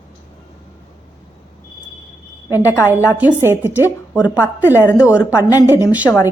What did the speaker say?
வெண்டைக்காய் எல்லாத்தையும் சேர்த்துட்டு ஒரு 10லேருந்து ஒரு 12 நிமிஷம் வரைக்கும்.